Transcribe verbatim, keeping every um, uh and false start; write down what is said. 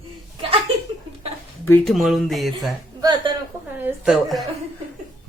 काय? पीठ मळून द्यायचा. आता नको. तवा.